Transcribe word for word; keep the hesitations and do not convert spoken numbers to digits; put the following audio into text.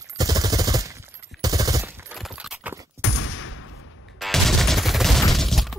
(no speech)